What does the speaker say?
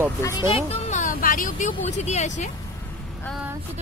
আর এটা একদম বাড়ি অবধিও পৌঁছে দিয়ে আসে।